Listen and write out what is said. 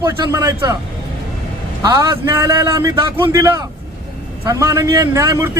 उपोषण म्हणायचं? आज न्यायालयाला आम्ही दाखवून दिलं, सन्माननीय न्यायमूर्ती.